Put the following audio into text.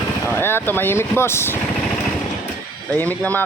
Oh, ayan, tumahimik, boss. Tahimik na mga.